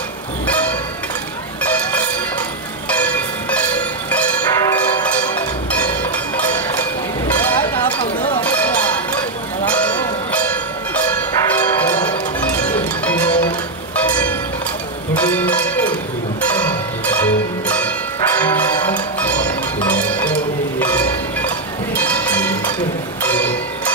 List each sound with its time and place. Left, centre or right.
0.5 s music: centre
2.9 s bell: centre
6.3 s a sound: centre
7.3 s vehicle: centre
8.4 s cowbell: centre
9.7 s a sound: centre
11.5 s bell: centre
13.0 s music: centre
15.1 s zither: centre
17.0 s music: centre
20.8 s train: centre
21.9 s music: centre
23.2 s bell: centre